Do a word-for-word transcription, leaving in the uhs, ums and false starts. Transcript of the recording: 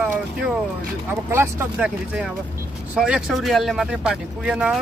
त्यो अब क्लास टप्दाखेरि चाहिँ अब स एक सौ रियालले मात्रै पार्टी पुगेन।